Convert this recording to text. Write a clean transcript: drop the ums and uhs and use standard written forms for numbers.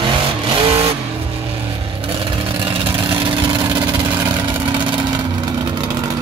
(no speech)